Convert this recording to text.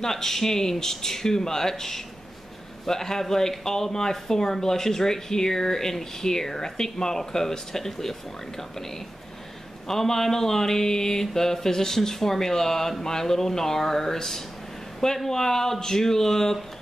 Not changed too much, but I have like all of my foreign blushes right here and here. I think ModelCo is technically a foreign company. All my Milani, the Physicians Formula, my little NARS, Wet n Wild, Julep.